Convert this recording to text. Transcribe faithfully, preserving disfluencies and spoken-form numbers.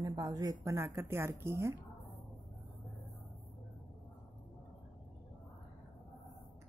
मैंने बाजू एक बनाकर तैयार की है।